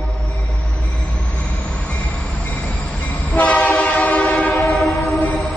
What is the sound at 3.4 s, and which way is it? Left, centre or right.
Train, left.